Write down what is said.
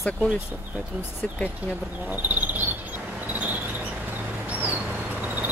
Высоко висят, поэтому соседка их не обрывала.